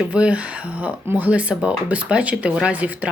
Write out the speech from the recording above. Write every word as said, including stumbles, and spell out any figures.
Ви могли себе убезпечити у разі втрати.